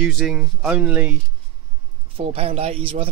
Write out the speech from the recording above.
Using only £4.80's worth of